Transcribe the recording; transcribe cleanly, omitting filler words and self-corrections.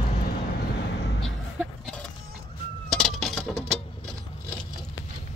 (no speech)